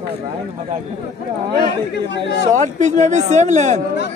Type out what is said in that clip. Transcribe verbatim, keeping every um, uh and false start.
Short pitch में भी same length.